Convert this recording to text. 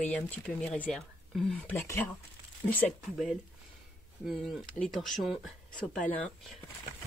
Voyez un petit peu mes réserves. Mon placard, mes sacs poubelles, les torchons sopalins.